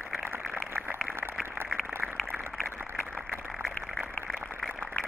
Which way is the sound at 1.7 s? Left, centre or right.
Centre.